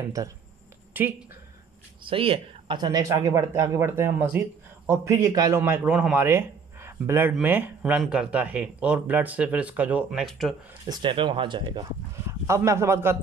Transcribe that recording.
अंदर, ठीक, सही है। अच्छा, नेक्स्ट आगे बढ़ते हैं हम मज़ीद, और फिर ये काइलोमाइक्रोन हमारे ब्लड में रन करता है और ब्लड से फिर इसका जो नेक्स्ट स्टेप है वहाँ जाएगा। अब मैं आपसे बात करता